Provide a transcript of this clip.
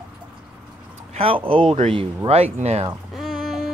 How old are you right now?